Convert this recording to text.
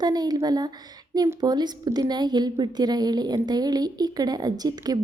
ಇಲ್ವಲ್ಲ, ನಿಮ್ಮ ಪೊಲೀಸ್ ಬುದ್ಧಿನ ಎಲ್ಲಿ ಬಿಡ್ತೀರಾ ಹೇಳಿ ಅಂತ ಹೇಳಿ ಈ ಕಡೆ ಅಜಿತ್ಗೆ.